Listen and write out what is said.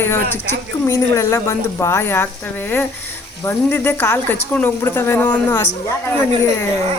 ಇರೋ ಚಿಕ್ಕ ಚಿಕ್ಕ ಮೀನುಗಳೆಲ್ಲ ಬಂದು ಬಾಯಿ ಹಾಕ್ತವೆ. ಬಂದಿದ್ದೆ ಕಾಲು ಕಚ್ಕೊಂಡು ಹೋಗ್ಬಿಡ್ತವೇನೋ ಅನ್ನೋ ಅಷ್ಟು ನನಗೆ.